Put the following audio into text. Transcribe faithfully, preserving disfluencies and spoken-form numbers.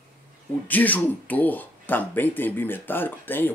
O disjuntor também tem bimetálico? Tem.